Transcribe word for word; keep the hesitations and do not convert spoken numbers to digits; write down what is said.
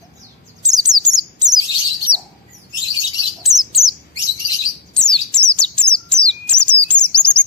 (no speech)